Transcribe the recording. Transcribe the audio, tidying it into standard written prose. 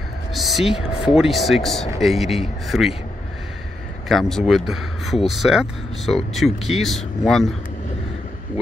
C4683 comes with full set, so two keys, one.